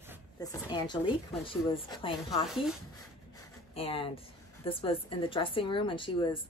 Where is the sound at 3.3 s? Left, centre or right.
Centre.